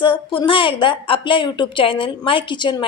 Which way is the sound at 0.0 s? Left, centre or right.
Left.